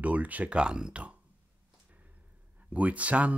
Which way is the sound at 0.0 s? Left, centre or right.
Right.